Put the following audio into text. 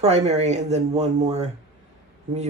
Primary and then one more.